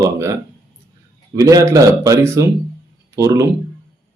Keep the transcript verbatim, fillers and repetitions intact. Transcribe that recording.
விளையாட்டில் பரிசும் பொருளும்.